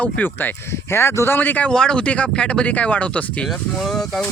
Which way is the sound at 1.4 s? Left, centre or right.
Left.